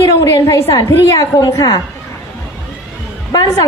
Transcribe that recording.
โรงเรียนไพศาลพิทยาคมค่ะ บ้านสัง